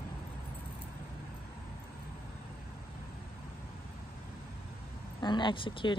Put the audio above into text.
And executing.